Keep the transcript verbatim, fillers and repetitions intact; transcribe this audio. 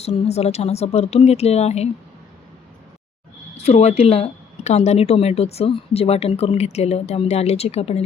लसूण मसाला छान असा परतून घेतलेला आहे. सुरुवातीला कांदा आणि टोमॅटोचं जे वाटण करून घेतलेलं, त्यामध्ये आल्याचे काप आणि.